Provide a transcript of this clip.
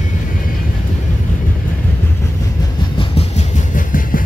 (no speech)